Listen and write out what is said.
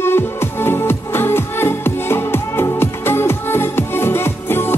(no speech)